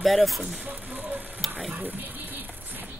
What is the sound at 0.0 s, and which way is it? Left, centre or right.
Speech, centre.